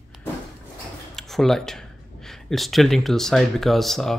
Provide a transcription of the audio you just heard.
Full light. It's tilting to the side because